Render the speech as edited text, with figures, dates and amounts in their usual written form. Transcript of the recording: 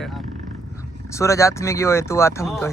સૂરજ આથમી ગયો હોય, તું આથમતો.